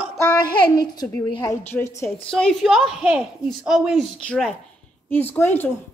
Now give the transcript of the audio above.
Our hair needs to be rehydrated. So if your hair is always dry, it's going to.